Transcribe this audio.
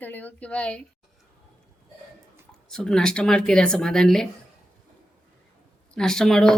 Okay, ಬಾಯ್. ಸ್ವಲ್ಪ ನಾಷ್ಟ ಮಾಡ್ತೀರಾ ಸಮಾಧಾನಲೆ? ನಾಷ್ಟ ಮಾಡೋ.